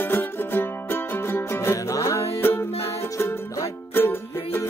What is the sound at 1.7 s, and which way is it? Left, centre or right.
Music, left.